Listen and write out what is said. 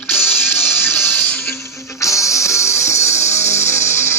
(no speech)